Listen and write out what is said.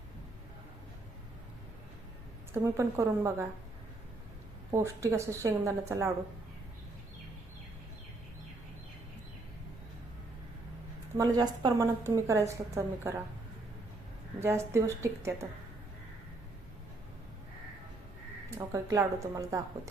तुम्ही पण करून बघा पौष्टिक असं शेंगदाण्याचा लाडू. तुम्हाला जास्त प्रमाणात तुम्ही करायचं असलं तर तुम्ही करा, जास्त दिवस टिकते. तर एक लाडू तुम्हाला दाखवते.